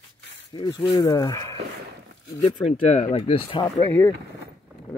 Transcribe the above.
Here's where the different, like this top right here.